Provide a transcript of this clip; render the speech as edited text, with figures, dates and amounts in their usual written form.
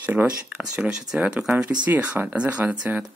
3, אז 3 עצרת, וכאן יש לי C1, אז 1 עצרת.